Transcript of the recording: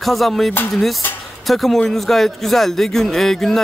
Kazanmayı bildiniz. Takım oyununuz gayet güzeldi. Günden